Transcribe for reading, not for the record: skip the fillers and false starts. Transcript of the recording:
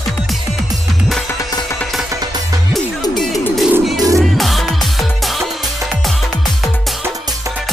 (no speech)